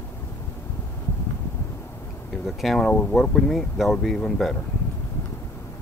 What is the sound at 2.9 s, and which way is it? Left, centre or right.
Speech, centre.